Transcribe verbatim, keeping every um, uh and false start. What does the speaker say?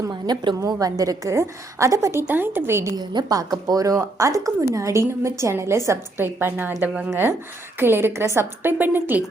Promo வந்திருக்கு. அதை பற்றி தான் இந்த வீடியோவில் பார்க்க போகிறோம். அதுக்கு முன்னாடி நம்ம சேனலை சப்ஸ்கிரைப் பண்ணாதவங்க கீழே இருக்கிற சப்ஸ்கிரைப் பண்ண கிளிக்.